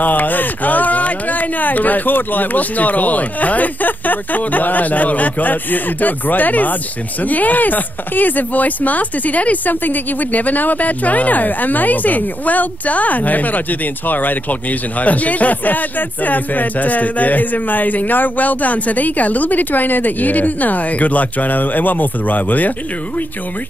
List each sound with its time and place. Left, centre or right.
0.0 s speech: left